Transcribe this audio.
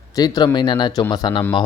ચૈત્ર મહિનાના ચોમાસાના માહોલ.